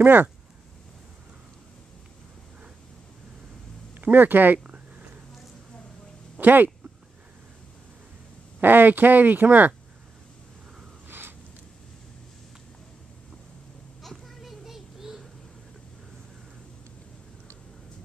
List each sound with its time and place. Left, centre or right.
0.0 s speech: right
3.9 s speech: right
6.4 s speech: right
8.5 s speech: right
11.1 s a sound: right
14.0 s a sound: centre